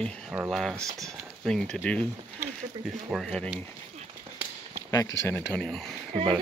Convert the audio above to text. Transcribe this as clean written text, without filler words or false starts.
Our last thing to do before heading back to San Antonio. We're about